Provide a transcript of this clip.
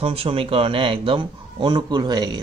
সমীকরণে একদম অনুকূল হয়ে গেছে।